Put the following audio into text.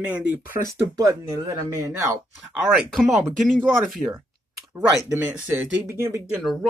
Man, they press the button and let a man out. All right, come on, we're getting you out of here. Right, the man says. They begin to run.